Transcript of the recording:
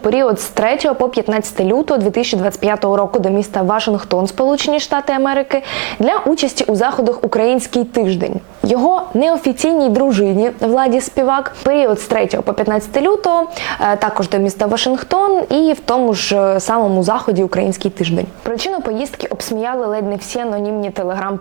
Період з 3 по 15 лютого 2025 року до міста Вашингтон, Сполучені Штати Америки, для участі у заходах «Український тиждень». Його неофіційній дружині Владі Співак період з 3 по 15 лютого також до міста Вашингтон і в тому ж самому заході «Український тиждень». Причину поїздки обсміяли ледь не всі анонімні телеграм.